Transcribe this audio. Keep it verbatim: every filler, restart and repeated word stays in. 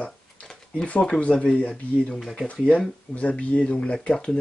Une fois que vous avez habillé donc la quatrième, vous habillez donc la cartonnette.